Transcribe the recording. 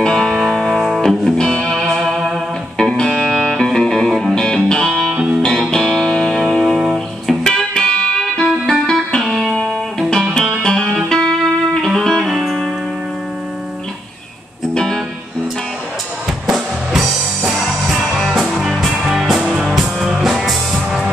(no speech)